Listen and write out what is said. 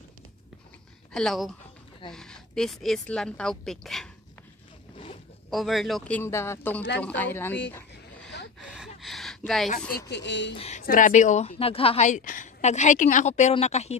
Hello. Hi. This is Lantau Peak. Overlooking the Tung Chung Island. Peak, Guys, AKA grabe oh. Nag-hiking ako pero nakahit.